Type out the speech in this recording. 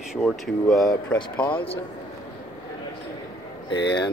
Be sure to press pause and